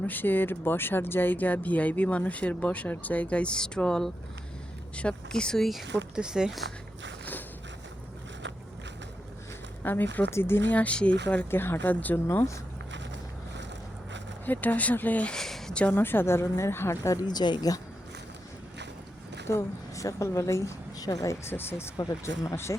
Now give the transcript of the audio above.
মানুষের বসার জায়গা, ভিআইপি মানুষের বসার জায়গা, স্টল সব কিছুই করতেছে। আমি প্রতিদিনই আসি এই পার্কে হাঁটার জন্য। এটা আসলে জনসাধারণের হাঁটারই জায়গা। তো সকালবেলাই সবাই এক্সারসাইজ করার জন্য আসে।